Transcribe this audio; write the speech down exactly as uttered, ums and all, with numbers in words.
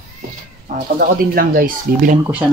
Uh, pag ako din lang guys, bibilan ko siya.